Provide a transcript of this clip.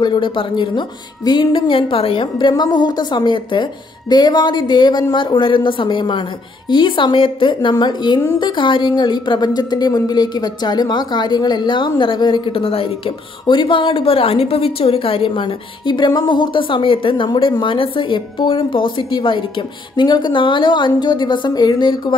ിലൂടെ പറഞ്ഞിരുന്നു. വീണ്ടും ഞാൻ പറയാം, ബ്രഹ്മമുഹൂർത്ത സമയത്ത് ദേവാദി ദേവന്മാർ ഉണരുന്ന സമയമാണ്. ഈ സമയത്ത് നമ്മൾ എന്ത് കാര്യങ്ങൾ ഈ പ്രപഞ്ചത്തിന്റെ മുൻപിലേക്ക് വെച്ചാലും ആ കാര്യങ്ങളെല്ലാം നിറവേറി കിട്ടുന്നതായിരിക്കും. ഒരുപാട് പേർ അനുഭവിച്ച ഒരു കാര്യമാണ്. ഈ ബ്രഹ്മമുഹൂർത്ത സമയത്ത് നമ്മുടെ മനസ്സ് എപ്പോഴും പോസിറ്റീവായിരിക്കും. നിങ്ങൾക്ക് 4-ഓ 5-ഓ ദിവസം എഴുന്നേൽക്കുവാൻ